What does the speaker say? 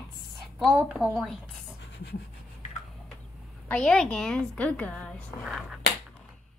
4 points. Are you against good guys?